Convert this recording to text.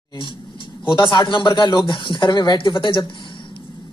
होता 60 नंबर का, लोग घर में बैठ के पता है जब।